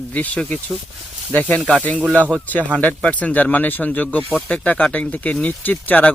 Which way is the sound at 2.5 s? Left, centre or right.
Left.